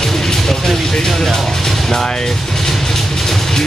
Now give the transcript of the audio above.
It's gonna be soon now. Nice.